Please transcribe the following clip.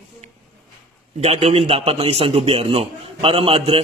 Gagawin dapat ng isang gobyerno para ma-address.